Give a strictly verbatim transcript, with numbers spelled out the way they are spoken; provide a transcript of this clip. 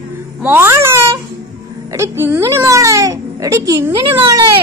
മോളെ, എടി കിങ്ങിണി മോളെ, എടി കിങ്ങിണി മോളെ.